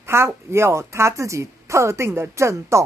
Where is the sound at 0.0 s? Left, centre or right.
Right.